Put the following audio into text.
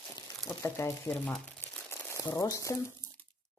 Вот такая фирма Ростин.